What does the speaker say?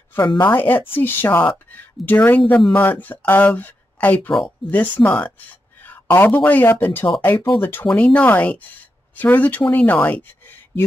from my Etsy shop during the month of April, this month, all the way up until April the 29th, through the 29th. You